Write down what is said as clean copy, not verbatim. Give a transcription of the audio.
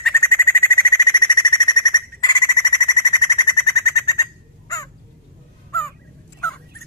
(no speech)